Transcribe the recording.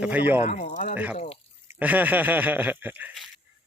พยอมนะครับ